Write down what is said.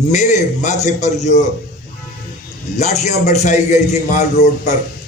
मेरे माथे पर जो लाठियां बरसाई गई थी माल रोड पर।